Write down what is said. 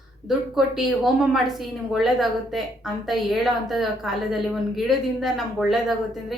ದುಡ್ಡು ಕೊಟ್ಟು ಹೋಮ ಮಾಡಿಸಿ ನಿಮ್ಗೆ ಒಳ್ಳೇದಾಗುತ್ತೆ ಅಂತ ಹೇಳೋ ಅಂಥ ಕಾಲದಲ್ಲಿ ಒಂದು ಗಿಡದಿಂದ ನಮ್ಗೆ ಒಳ್ಳೇದಾಗುತ್ತೆ ಅಂದರೆ.